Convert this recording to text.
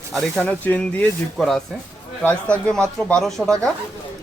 আর এখানেও চেন দিয়ে জিপ করা আছে। প্রাইস থাকবে মাত্র 1200 টাকা।